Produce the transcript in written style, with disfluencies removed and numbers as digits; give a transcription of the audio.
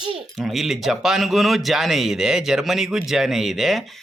ಇಲ್ಲಿ ಜಪಾನ್ಗೂ ಜಾನೆ ಇದೆ, ಜರ್ಮನಿಗೂ ಜಾನೆ ಇದೆ.